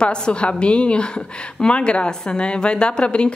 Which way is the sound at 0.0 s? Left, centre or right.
Left.